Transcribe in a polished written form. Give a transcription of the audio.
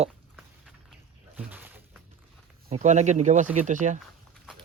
Ay kuha na gyud, nigawas na gyud to siya.